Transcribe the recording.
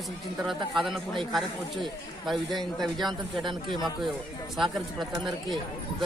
ఇచ్చిన తర్వాత కాదనుకున్న ఈ కార్యక్రమం వచ్చి మరి ఇంత విజయవంతం చేయడానికి మాకు సహకరించి ప్రతి అందరికీ.